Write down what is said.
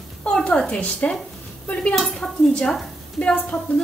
Orta ateşte böyle biraz patlayacak. Biraz patladığı